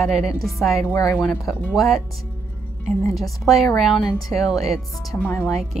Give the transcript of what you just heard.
At it and decide where I want to put what, and then just play around until it's to my liking.